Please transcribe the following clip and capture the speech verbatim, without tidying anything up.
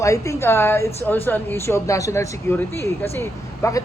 I think uh, it's also an issue of national security kasi bakit